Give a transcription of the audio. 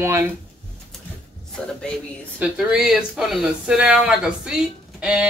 One. So the babies. The three is for them to sit down like a seat. And